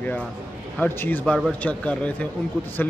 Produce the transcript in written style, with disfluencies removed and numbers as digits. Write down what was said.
गया, हर चीज़ बार बार चेक कर रहे थे, उनको तसल्ली।